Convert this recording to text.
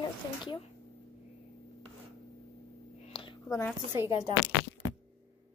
Thank you. Hold on, I have to set you guys down.